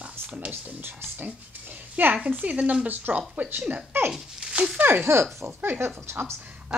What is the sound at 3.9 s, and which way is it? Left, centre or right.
Speech, right.